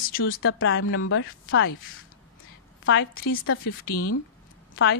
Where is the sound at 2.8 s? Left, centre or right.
Left.